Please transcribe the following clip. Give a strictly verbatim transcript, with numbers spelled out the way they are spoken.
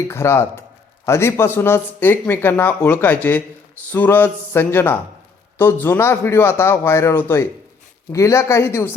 घरात आधीपासूनच एकमेकांना ओळखायचे सूरज संजना. तो जुना व्हिडिओ आता व्हायरल होतोय. गेल्या काही दिवसात.